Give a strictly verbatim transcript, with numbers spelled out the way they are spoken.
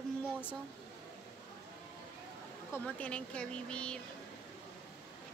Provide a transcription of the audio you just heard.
Hermoso cómo tienen que vivir.